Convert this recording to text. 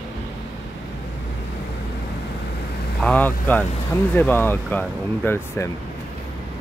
방앗간, 참새방앗간, 옹달샘.